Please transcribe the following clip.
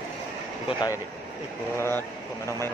Ikot tayo dito. Ikot kung anong may.